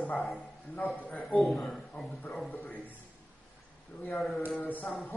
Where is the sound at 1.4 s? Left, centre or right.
Centre.